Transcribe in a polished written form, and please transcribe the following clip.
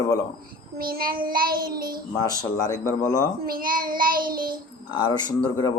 বলো। মিনাল লাইলি। মাশাআল্লাহ, আরেকবার বলো। মিনাল লাইলি। আরো সুন্দর করে।